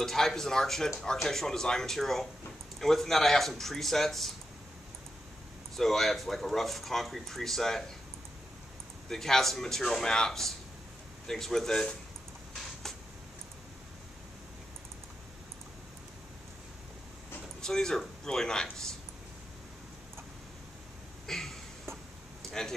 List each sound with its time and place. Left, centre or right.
0.0 s a man's voice: centre
5.8 s speech: centre
9.1 s a man's voice: centre
17.6 s a man's voice: centre
21.3 s a sound: centre
22.5 s speech: centre